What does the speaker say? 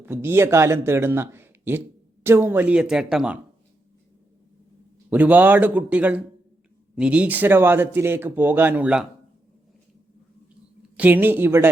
പുതിയ കാലം തേടുന്ന ഏറ്റവും വലിയ തേട്ടമാണ്. ഒരുപാട് കുട്ടികൾ നിരീശ്വരവാദത്തിലേക്ക് പോകാനുള്ള കെണി ഇവിടെ.